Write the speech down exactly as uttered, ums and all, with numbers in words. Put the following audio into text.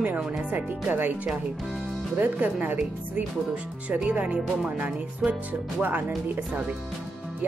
मिळवण्यासाठी करायचे आहे. व्रत करणारे स्त्री पुरुष शरीराने व मनाने स्वच्छ व आनंदी असावे.